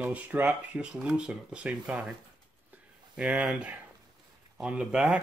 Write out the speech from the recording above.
Those straps just loosen at the same time. And on the back,